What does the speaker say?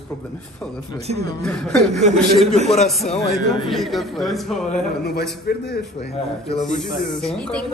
Problema é foda, foi. O shape e o coração aí complica, foi. Não vai se perder, foi. Pelo amor de Deus. E tem que